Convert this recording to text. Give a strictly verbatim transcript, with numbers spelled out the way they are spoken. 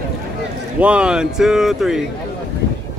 One, two, three.